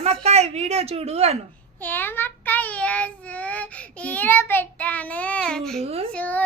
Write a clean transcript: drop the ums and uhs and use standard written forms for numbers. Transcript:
అక్క, ఈ వీడియో చూడు అను. ఏమక్క, ఈరోజు వీడియో పెట్టాను. చూడు. చూడు.